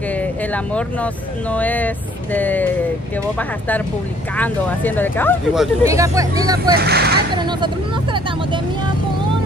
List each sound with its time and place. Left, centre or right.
0.1 s speech: centre
6.7 s speech: right
7.3 s vehicle: centre